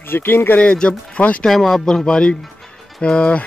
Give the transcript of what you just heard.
यकीन करें, जब फर्स्ट टाइम आप बर्फ़बारी।